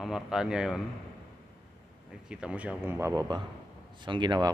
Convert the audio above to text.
Mamarkahan niya yon. Makikita mo siya kung bababa. So ang ginawa